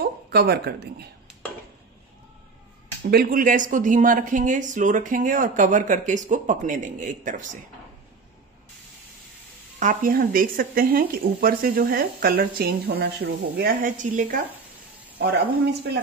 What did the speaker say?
Cover कर देंगे। बिल्कुल गैस को धीमा रखेंगे, स्लो रखेंगे और कवर करके इसको पकने देंगे एक तरफ से। आप यहाँ देख सकते हैं कि ऊपर से जो है कलर चेंज होना शुरू हो गया है चीले का। और अब हम इस पे